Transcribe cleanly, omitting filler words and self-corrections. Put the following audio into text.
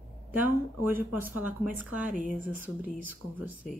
Então, hoje eu posso falar com mais clareza sobre isso com vocês.